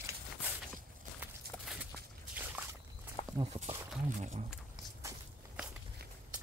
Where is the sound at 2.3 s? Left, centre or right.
Centre.